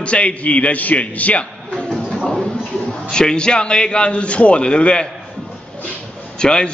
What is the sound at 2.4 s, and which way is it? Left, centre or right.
A man's voice, centre.